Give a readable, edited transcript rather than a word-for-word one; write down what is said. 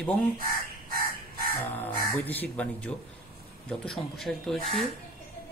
এবং বৈদেশিক বাণিজ্য যত সম্প্রসারিত হয়েছে।